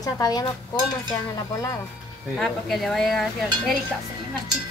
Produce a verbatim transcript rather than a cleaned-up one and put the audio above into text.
Está viendo cómo se hacen las voladas. Sí, ah, porque le va a llegar a decir, Erika, se me una.